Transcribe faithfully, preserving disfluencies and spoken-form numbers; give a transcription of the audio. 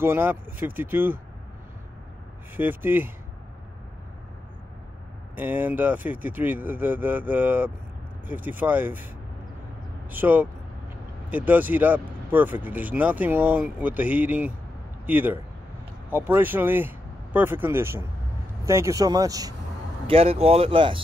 Going up, fifty-two, fifty, and uh, fifty-three, the, the, the, the fifty-five. So it does heat up perfectly. There's nothing wrong with the heating either. Operationally, perfect condition. Thank you so much. Get it while it lasts.